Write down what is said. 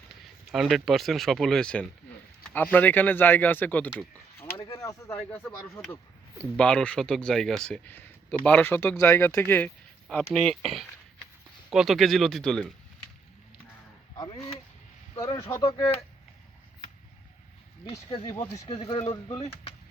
100% সফল হয়েছেন। আপনার এখানে জায়গা আছে কতটুকু? আমার এখানে আছে জায়গা আছে 12 শতক। 12 শতক জায়গা আছে। তো 12 শতক জায়গা থেকে আপনি কত কেজি লতি তোলেন? আমি ধরেন শতকে 20 কেজি 25 কেজি করে লতি তুলি।